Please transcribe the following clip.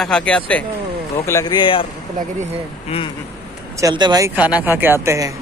खा के आते हैं, भूख लग रही है यार। भूख लग रही है। चलते भाई खाना खा के आते हैं।